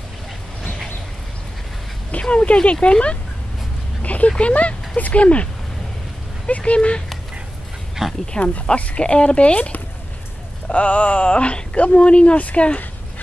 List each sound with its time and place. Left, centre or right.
2.2 s speech: left
4.0 s a sound: left
4.4 s speech: left
8.0 s speech: centre
8.7 s speech: left
10.7 s speech: left